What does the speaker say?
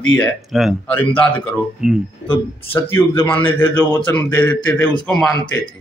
दी है और इमदाद करो। तो सतयुग जमाने थे जो वचन दे देते थे उसको मानते थे।